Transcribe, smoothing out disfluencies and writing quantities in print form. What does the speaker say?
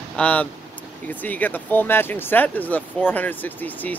You can see you get the full matching set. This is a 460cc.